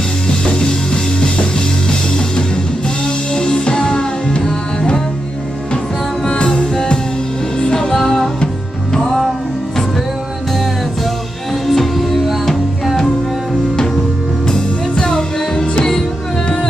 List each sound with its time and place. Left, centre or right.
2.1 s music: left
6.2 s music: centre
11.6 s music: centre
14.5 s music: centre